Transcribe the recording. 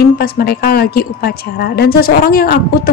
Pas mereka lagi upacara. Dan seseorang yang aku